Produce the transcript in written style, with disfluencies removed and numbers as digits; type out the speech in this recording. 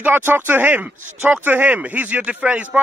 You gotta talk to him. Talk to him. He's your defense. He's part.